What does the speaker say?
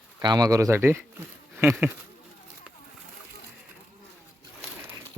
कामा करूसाठी.